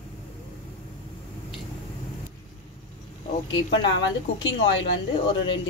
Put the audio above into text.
okay, இப்போ நான் வந்து குக்கிங் ஆயில் வந்து ஒரு 2